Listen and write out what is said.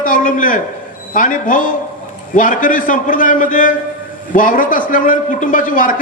अवलंबले आहे आणि भाऊ वारकरी संप्रदायामध्ये वावरत असल्यामुळे कुटुंबाची वारकरी.